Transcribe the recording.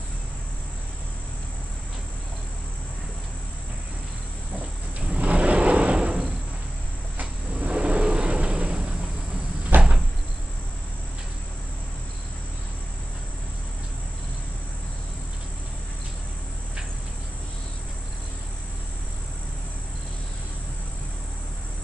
(no speech)